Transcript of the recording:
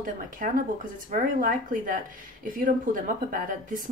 Them accountable, because it's very likely that if you don't pull them up about it, this